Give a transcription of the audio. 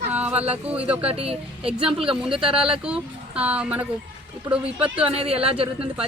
వాళ్ళకు ఇదొకటి ఎగ్జాంపుల్గా ముందు తరాలకు మనకు ఇప్పుడు విపత్తు అనేది ఎలా జరుగుతుంది.